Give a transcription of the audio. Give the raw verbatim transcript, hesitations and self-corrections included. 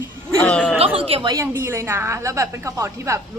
เออ ก็คือเก็บไว้อย่างดีเลยนะ แล้วแบบเป็นกระเป๋าที่แบบ